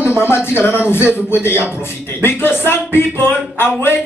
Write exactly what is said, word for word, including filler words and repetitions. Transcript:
Mama atikala nanu veuve po ete ya profite. Because some people are waiting.